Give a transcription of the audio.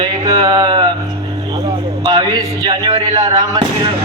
एक 22 जानेवारीला राम मंदिर.